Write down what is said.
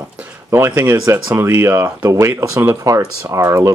The only thing is that some of the weight of some of the parts are a little